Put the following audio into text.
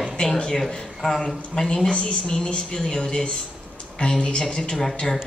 Thank you. My name is Ismini Spiliotis. I am the Executive Director